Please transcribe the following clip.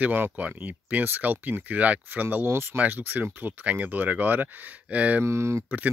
Esteban Ocon. E penso que a Alpine quererá que Fernando Alonso, mais do que ser um piloto ganhador agora, pretende.